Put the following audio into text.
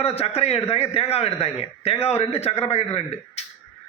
சர்க்கரையும் எடுத்தாங்க, தேங்காவும் எடுத்தாங்க. தேங்காவும் 2, சக்கரை பாக்கெட் 2.